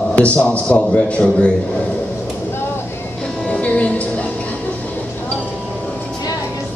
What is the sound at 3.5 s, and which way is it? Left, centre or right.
Music, left.